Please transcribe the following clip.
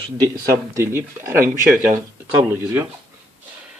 Sap deliği herhangi bir şey yok. Yani kablo giriyor.